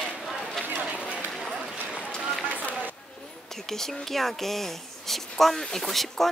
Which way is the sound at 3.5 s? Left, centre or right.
Centre.